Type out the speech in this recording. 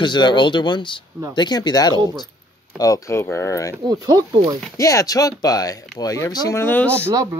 Because they're older ones? No. They can't be that old. Oh, Cobra, all right. Oh, Talkboy. Yeah, Talkboy. Boy, you ever seen one of those? Blah, blah,